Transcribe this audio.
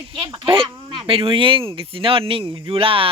เจ็บบักหลังนั่น เป็นผู้หญิงก็สินอนนิ่งอยู่ล่